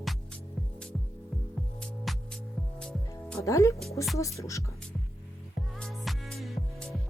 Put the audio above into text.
А далі кокосова стружка.